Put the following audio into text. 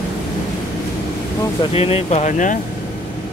Oh, jadi ini bahannya.